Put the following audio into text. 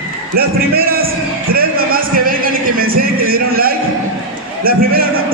Las primeras tres mamás que vengan y que me enseñen que le dieron like. Las primeras.